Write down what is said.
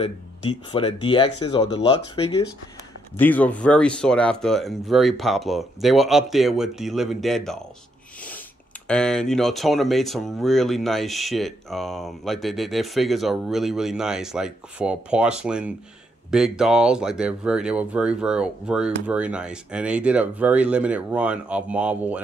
The DXs or deluxe figures. These were very sought after and very popular. They were up there with the Living Dead dolls. And, you know, Tonor made some really nice shit. Like, their figures are really, really nice. Like, for porcelain big dolls, like, they were very, very, very, very nice. And they did a very limited run of Marvel.